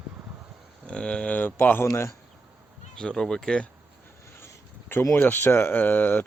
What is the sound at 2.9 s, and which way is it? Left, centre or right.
Speech, centre.